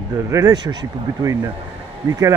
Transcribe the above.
The relationship between Michele.